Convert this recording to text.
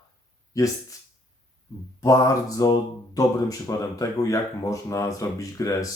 Jest bardzo dobrym przykładem tego, jak można zrobić grę.